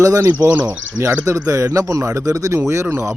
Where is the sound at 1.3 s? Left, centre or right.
Right.